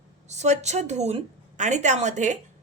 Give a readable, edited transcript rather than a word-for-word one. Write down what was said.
स्वच्छ धुवून आणि त्यामध्ये